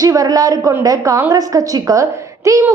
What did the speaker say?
வரலாறு கொண்ட காங்கிரஸ் கட்சிக்கு திமுக.